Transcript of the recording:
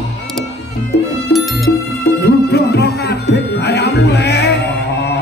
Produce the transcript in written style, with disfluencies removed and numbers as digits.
Duduhno kabeh gayamu le.